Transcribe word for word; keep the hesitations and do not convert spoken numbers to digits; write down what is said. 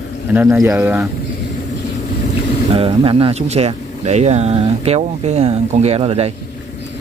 Nên giờ uh, mấy anh xuống xe để uh, kéo cái con ghe đó lại đây.